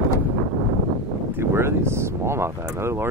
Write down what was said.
Dude, where are these smallmouth at? Another large.